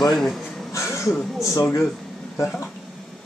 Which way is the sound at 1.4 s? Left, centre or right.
Left.